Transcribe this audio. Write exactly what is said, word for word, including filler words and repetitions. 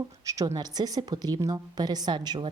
що нарциси потрібно пересаджувати.